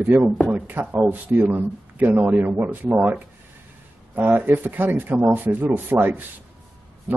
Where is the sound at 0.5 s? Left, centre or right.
Right.